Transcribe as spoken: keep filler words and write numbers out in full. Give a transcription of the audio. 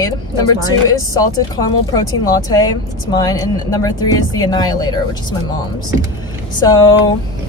Number two is salted caramel protein latte. It's mine. And number three is the Annihilator, which is my mom's. So.